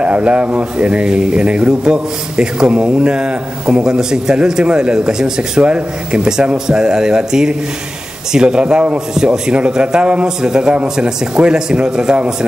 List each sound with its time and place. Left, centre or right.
0.0 s speech: right